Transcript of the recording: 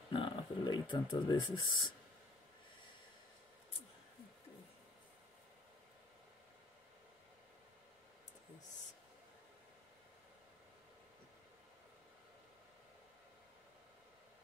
No, pero leí tantas veces.